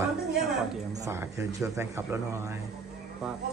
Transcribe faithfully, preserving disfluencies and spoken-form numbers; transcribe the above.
นครศรีธรรมราช ฝากเชิญชวนแฟนคลับแล้วหน่อย ฝาก